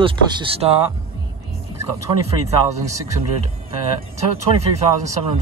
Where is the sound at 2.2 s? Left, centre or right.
Centre.